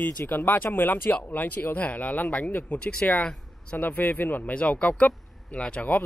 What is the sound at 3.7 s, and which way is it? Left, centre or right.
Speech, left.